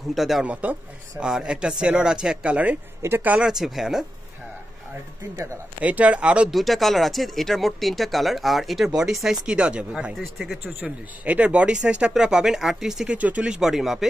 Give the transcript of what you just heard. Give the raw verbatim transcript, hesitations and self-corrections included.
ঘুমটা দেওয়ার মতো। আর একটা সেলোয়ার আছে এক কালারের, এটা কালার আছে ভাইয়া না? হ্যাঁ, আর এটা তিনটা কালার। এটার আরো দুটা কালার আছে, এটার মোট তিনটা কালার। আর এটার বডি সাইজ কি দেওয়া যাবে ভাই? আটত্রিশ থেকে চৌচল্লিশ। এটার বডি সাইজটা আপনারা পাবেন আটত্রিশ থেকে চৌচল্লিশ বডির মাপে।